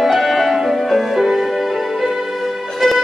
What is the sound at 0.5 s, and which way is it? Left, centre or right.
Music, centre.